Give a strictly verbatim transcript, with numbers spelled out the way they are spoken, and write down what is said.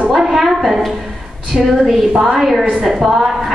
What happened to the buyers that bought?